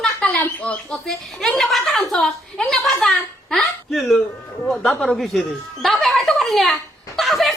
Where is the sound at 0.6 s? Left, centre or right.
Centre.